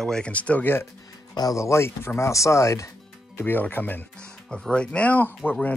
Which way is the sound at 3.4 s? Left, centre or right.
Left.